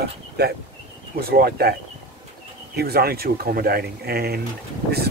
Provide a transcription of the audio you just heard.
That was like that. He was only too accommodating, and this is